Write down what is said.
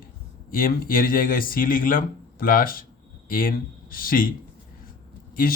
M এর জায়গায় C লিখলাম, plus N C. Is.